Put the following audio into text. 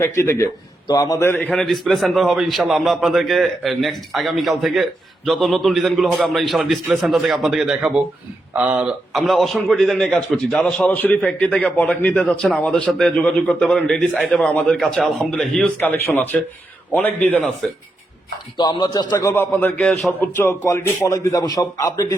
Factory থেকে। তো আমাদের এখানে ডিসপ্লে সেন্টার হবে ইনশাল্লাহ। আমরা আপনাদেরকে নেক্সট আগামীকাল থেকে যত নতুন ডিজাইনগুলো হবে, আমরা ইনশাল্লাহ ডিসপ্লে সেন্টার থেকে আপনাদেরকে দেখাবো। আর আমরা অসংখ্য ডিজাইন নিয়ে কাজ করছি। যারা সরাসরি ফ্যাক্টরি থেকে প্রোডাক্ট নিতে যাচ্ছেন, আমাদের সাথে যোগাযোগ করতে পারেন। লেডিস আইটেম আমাদের কাছে আলহামদুলিল্লাহ হিউজ কালেকশন আছে, অনেক ডিজাইন আছে। তো আমরা চেষ্টা করবো আপনাদেরকে সর্বোচ্চ কোয়ালিটি প্রোডাক্ট দিতে এবং সব আপডেট।